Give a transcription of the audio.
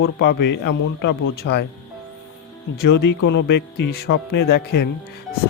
পাবে এমনটা বোঝায়। যদি কোনো ব্যক্তি স্বপ্নে দেখেন।